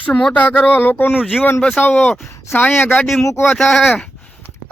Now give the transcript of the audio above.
મોટા કરો, લોકોનું જીવન બસાવો. સાંયે ગાડી મૂકવા થાય.